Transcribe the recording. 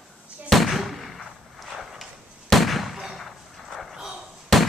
Yes, indeed.